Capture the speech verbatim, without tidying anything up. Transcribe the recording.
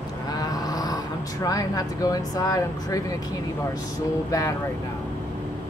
Ah, I'm trying not to go inside. I'm craving a candy bar so bad right now.